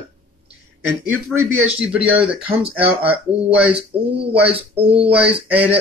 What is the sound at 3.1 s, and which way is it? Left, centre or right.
Speech, centre.